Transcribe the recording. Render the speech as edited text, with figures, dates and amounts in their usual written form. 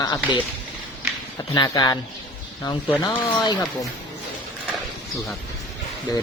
อัปเดต พัฒนาการ น้องตัวน้อยครับผม ดูครับ เดิน